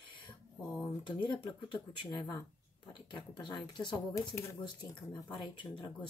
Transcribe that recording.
O întâlnire plăcută cu cineva, poate chiar cu persoana iubită, sau vă veți îndrăgosti, că mi-apare aici îndrăgostire.